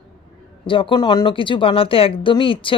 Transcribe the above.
যখন অন্য কিছু বানাতে একদমই ইচ্ছে।